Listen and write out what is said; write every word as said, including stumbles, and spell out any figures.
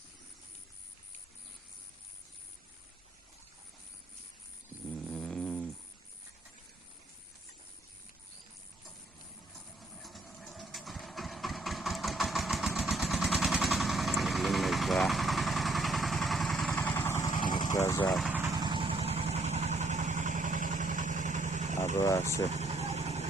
মুরগা মুরগা জাল আরও আছে।